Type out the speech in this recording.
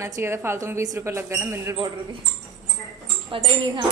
चाहिए था, फालतू में 20 रुपये लग गए ना मिनरल वाटर के, पता ही नहीं था।